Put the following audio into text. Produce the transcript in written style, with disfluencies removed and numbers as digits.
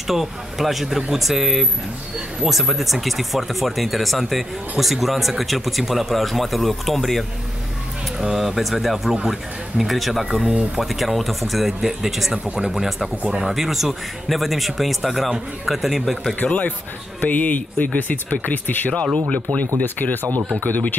Plaje drăguțe, o să vedeți, sunt chestii foarte, foarte interesante. Cu siguranță că cel puțin până la jumatea lui octombrie veți vedea vloguri din Grecia, dacă nu poate chiar mai mult, în funcție de ce se întâmplă cu nebunia asta cu coronavirusul. Ne vedem și pe Instagram, Cătălin Backpack Your Life. Pe ei îi găsiți pe Cristi și Ralu, le pun link în descriere sau nu-l pun, că eu de obicei.